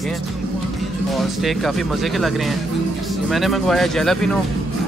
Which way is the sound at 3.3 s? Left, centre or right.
Centre.